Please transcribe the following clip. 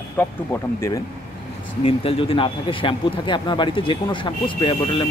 Top to bottom দেবেন। নিম তেল যদি না থাকে, শ্যাম্পু থাকে আপনার বাড়িতে, যে কোনো শ্যাম্পু স্প্রে বোতলের।